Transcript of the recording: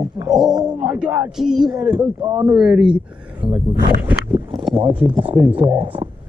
Oh my God, G, you had it hooked on already. I'm like, why is the spinning fast?